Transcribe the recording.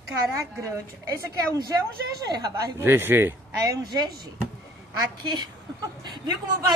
Cara grande. Esse aqui é um G ou um GG, rapaz? GG. É um GG. Aqui, viu como vai?